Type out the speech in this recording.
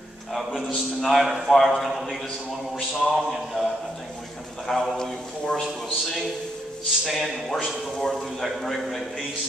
With us tonight. Our choir is going to lead us in one more song, and I think when we come to the Hallelujah chorus, we'll sing, stand, and worship the Lord through that great, great piece.